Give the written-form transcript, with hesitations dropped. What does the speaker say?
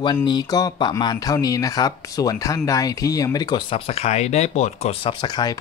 วันนี้ก็ประมาณเท่านี้นะครับ ส่วนท่านใดที่ยังไม่ได้กด Subscribe ได้โปรดกด Subscribe.